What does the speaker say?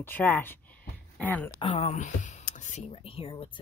Trash. And, let's see right here, what's